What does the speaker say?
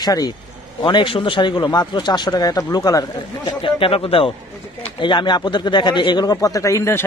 শাড়ি অনেক সুন্দর শাড়িগুলো মাত্র 400 টাকা। একটা blue colour catalogue দাও। এই যে আমি আপনাদেরকে দেখা দিই, এগুলো প্রত্যেকটা ইন্ডিয়ান।